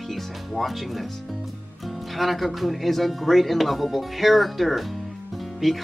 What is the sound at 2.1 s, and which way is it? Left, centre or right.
Speech, centre.